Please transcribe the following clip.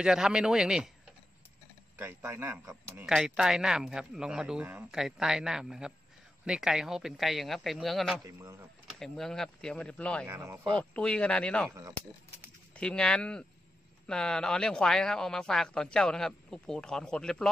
จะทำเมนูอย่างนี้ ไก่ใต้น้ำครับวันนี้ ไก่ใต้น้ำครับ ลองมาดูไก่ใต้น้ำนะครับ นี่ไก่เขาเป็นไก่อย่างครับ ไก่เมืองกันเนาะ ไก่เมืองครับ ไก่เมืองครับ เตรียมมาเรียบร้อย งานเอามาฝาก โอ้ ตุ้ยขนาดนี้เนาะ ครับ ทีมงานน้าออนเลี้ยงควายนะครับ เอามาฝากตอนเจ๊านะครับ ลูกปูถอนขนเรียบร้อย